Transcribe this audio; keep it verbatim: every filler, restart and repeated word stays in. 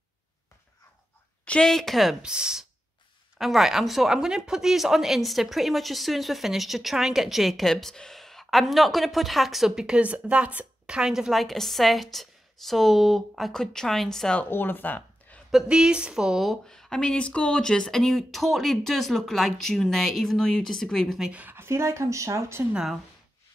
Jacobs. All right, I'm so I'm gonna put these on Insta pretty much as soon as we're finished to try and get Jacobs. I'm not gonna put hacks up because that's kind of like a set, so I could try and sell all of that. But these four, I mean, he's gorgeous and he totally does look like June there, even though you disagree with me. I feel like I'm shouting now.